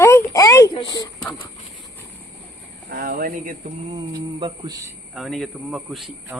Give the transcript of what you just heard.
ಏಯ್ ಏಯ್. ಅವನಿಗೆ ತುಂಬಾ ಖುಷಿ, ಅವನಿಗೆ ತುಂಬಾ ಖುಷಿ.